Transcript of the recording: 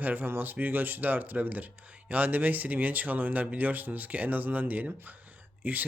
Performansı büyük ölçüde arttırabilir. Yani demek istediğim, yeni çıkan oyunlar biliyorsunuz ki en azından diyelim yüksek.